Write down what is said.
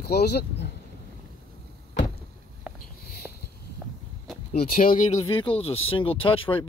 Close it. The tailgate of the vehicle is a single touch right.